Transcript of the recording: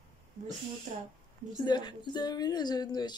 8 утра. Люди на Да, работе. меня ночь.